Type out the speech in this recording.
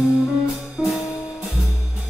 (no speech)